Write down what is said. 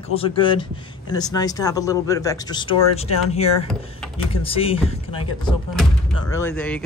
Are good, and it's nice to have a little bit of extra storage down here. You can see, can I get this open? Not really, there you go.